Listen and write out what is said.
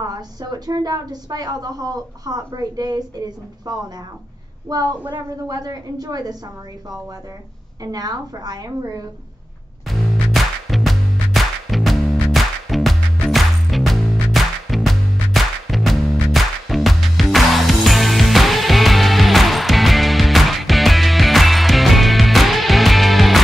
So it turned out despite all the hot, bright days, it is in fall now. Well, whatever the weather, enjoy the summery fall weather. And now for I Am Root.